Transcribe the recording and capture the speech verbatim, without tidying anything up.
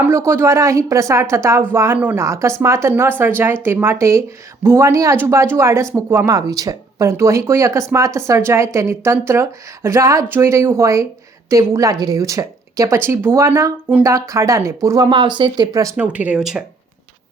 લોકો દ્વારા અહીં પ્રસાર થતા વાહનોના અકસ્માત ન સર્જાય તે માટે ભુવાની આજુબાજુ આડસ મૂકવામાં આવી છે, પરંતુ અહીં કોઈ અકસ્માત સર્જાય તેની તંત્ર રાહ જોઈ રહ્યું હોય તેવું લાગી રહ્યું છે કે પછી ભુવાના ઊંડા ખાડાને પૂરવામાં આવશે તે પ્રશ્ન ઉઠી રહ્યો છે.